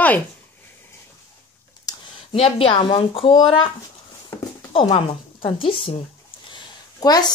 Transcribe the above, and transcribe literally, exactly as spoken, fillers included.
Poi ne abbiamo ancora, oh mamma, tantissimi. Questo.